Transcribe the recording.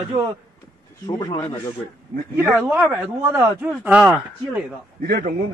就说不上来哪个贵， 100多、200多的，就是积累的。你这总共。